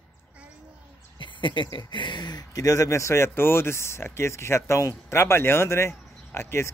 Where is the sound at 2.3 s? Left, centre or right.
Left.